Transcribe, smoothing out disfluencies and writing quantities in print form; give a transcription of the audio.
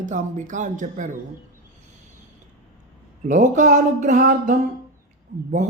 లలితాంబిక అని చెప్పారు. లోకానుగ్రహార్థం.